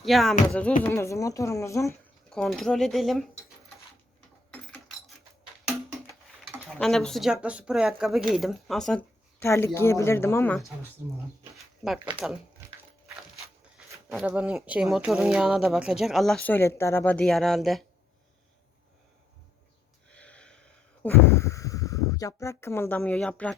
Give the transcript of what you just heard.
Yağımızı, tuzumuzu, motorumuzun kontrol edelim. Ben de bu sıcakta spor ayakkabı giydim. Aslında terlik giyebilirdim ama. Bak bakalım. Arabanın motorun yağına da bakacak. Allah söyletti araba diye herhalde. Uf, yaprak kımıldamıyor yaprak.